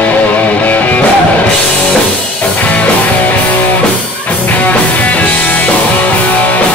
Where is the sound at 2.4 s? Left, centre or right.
Left.